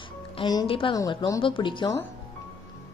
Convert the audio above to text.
கண்டிப்பாக உங்களுக்கு ரொம்ப பிடிக்கும்.